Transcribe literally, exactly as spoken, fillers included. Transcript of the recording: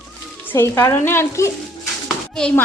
সেই কারণে আর কি এই।